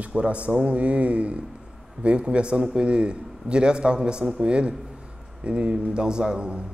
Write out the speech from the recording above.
De coração e venho conversando com ele, direto estava conversando com ele, ele me dá uns